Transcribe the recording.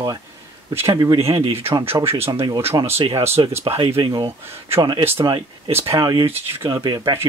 which can be really handy if you're trying to troubleshoot something or trying to see how a circuit's behaving or trying to estimate its power usage, if it's going to be a battery